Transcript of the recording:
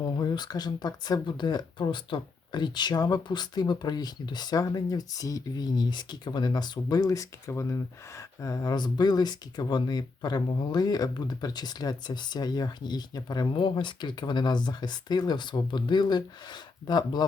Скажімо так, це буде просто річами пустими про їхні досягнення в цій війні. Скільки вони нас убили, скільки вони розбили, скільки вони перемогли, буде перечислятися вся їхня перемога, скільки вони нас захистили, освободили, да, бла.